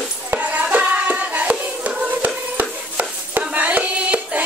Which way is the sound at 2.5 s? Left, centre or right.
Right.